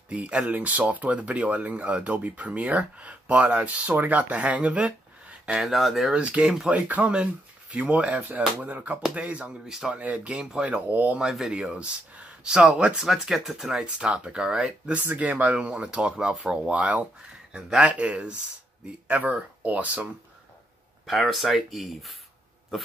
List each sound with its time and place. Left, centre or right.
0.1 s speech: right
5.6 s speech: centre
6.1 s speech: right
10.9 s speech: right
11.1 s speech: centre
11.5 s speech: right
13.0 s speech: centre
15.0 s speech: right
17.5 s speech: centre
21.1 s speech: centre